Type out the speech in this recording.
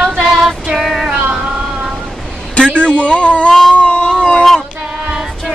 After all. World.